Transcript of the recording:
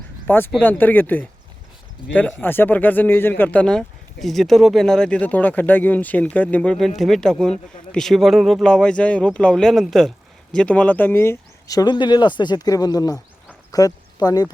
5 फूट अंतर घेतो आहे. तर अशा प्रकारचं नियोजन करताना की जिथं रोप येणार आहे तिथं थोडा खड्डा घेऊन शेणखत, निंबळपेंट, थेमेट टाकून पिशवी पाडून रोप लावायचं आहे. रोप लावल्यानंतर जे तुम्हाला आता मी शेड्यूल दिलेलं असतं शेतकरी बंधूंना, खत, पाणी.